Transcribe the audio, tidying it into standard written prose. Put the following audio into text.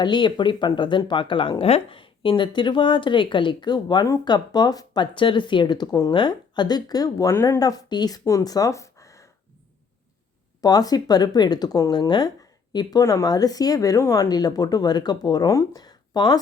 களி எப்படி பண்ணுறதுன்னு பார்க்கலாங்க. இந்த திருவாதிரை களிக்கு 1 கப் ஆஃப் பச்சரிசி எடுத்துக்கோங்க. அதுக்கு 1.5 டீஸ்பூன்ஸ் ஆஃப் பாசிப்பருப்பு எடுத்துக்கோங்கங்க. இப்போது நம்ம அரிசியை வெறும் வாண்டியில் போட்டு வறுக்க போகிறோம்.